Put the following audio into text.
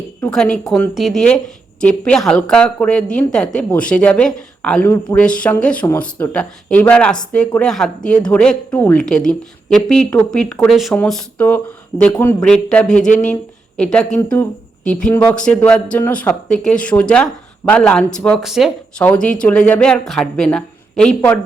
একটুখানি খুন্তি দিয়ে চেপে হালকা করে দিন, তাতে বসে যাবে আলুর পুরের সঙ্গে সমস্তটা। এইবার আস্তে করে হাত দিয়ে ধরে একটু উল্টে দিন, এপিট ওপিট করে সমস্ত দেখুন ব্রেডটা ভেজে নিন। এটা কিন্তু টিফিন বক্সে দেওয়ার জন্য সবথেকে সোজা, বা লাঞ্চ বক্সে সহজেই চলে যাবে আর ঘাটবে না। এই।